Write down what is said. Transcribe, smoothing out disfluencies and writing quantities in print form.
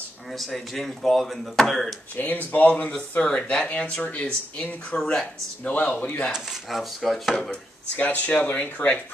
I'm going to say James Baldwin III. James Baldwin III. That answer is incorrect. Noel, what do you have? I have Scott Schebler. Scott Schebler, incorrect.